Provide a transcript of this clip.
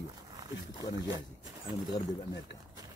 ايش بدكم؟ أنا جاهزة، أنا متغربه بأمريكا.